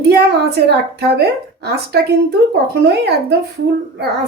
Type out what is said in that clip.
Medium আঁচে রাখতে হবে। আঁচটা কিন্তু কখনোই একদম ফুল আঁচ।